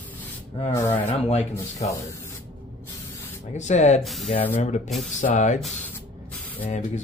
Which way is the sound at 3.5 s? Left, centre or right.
Left.